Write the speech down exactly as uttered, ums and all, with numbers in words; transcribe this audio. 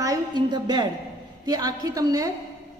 Live in the bed. તે આખી તમને.